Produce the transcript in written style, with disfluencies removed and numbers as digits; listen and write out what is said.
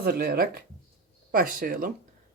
Hazırlayarak başlayalım.